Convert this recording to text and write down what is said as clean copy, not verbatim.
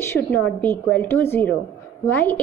Should not be equal to 0. Why